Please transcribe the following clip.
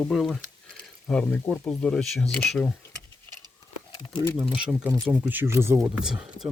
Робили. Гарний корпус, до речі, зашив. Відповідно, машинка на цьому ключі вже заводиться. Це